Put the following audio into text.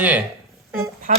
밥.